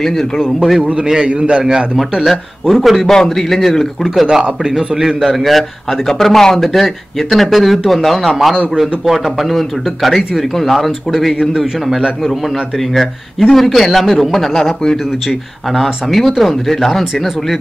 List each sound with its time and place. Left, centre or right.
1.2 s a man's voice: right
2.7 s speech: centre
3.1 s speech: centre
4.3 s a man's voice: centre
5.3 s a man's voice: centre
11.3 s a man's voice: centre
12.9 s speech: centre
14.3 s speech: centre
15.7 s speech: centre